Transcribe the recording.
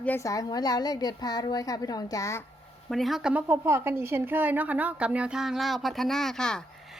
ยายสายหวยลาวเลขเด็ดพารวยค่ะพี่น้องจ้าวันนี้เฮากลับมาพบพ้อกันอีกเช่นเคยเนาะค่ะเนาะกับแนวทางลาวพัฒนาค่ะ